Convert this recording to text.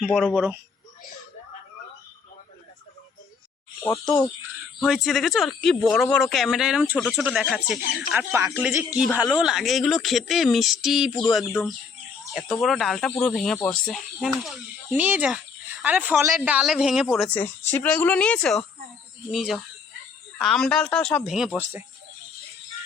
বড় বড় কত হয়েছে দেখেছো? আর কি বড় বড়, ক্যামেরা এরকম ছোট ছোট দেখাচ্ছে। আর পাকলে যে কি ভালো লাগে এগুলো খেতে, মিষ্টি পুরো একদম। এত বড় ডালটা পুরো ভেঙে পড়ছে, জানো? নিয়ে যা। আরে ফলের ডালে ভেঙে পড়েছে। শিপ্রা, এগুলো নিয়েছো? নিয়ে যাও। আম ডালটাও সব ভেঙে পড়ছে।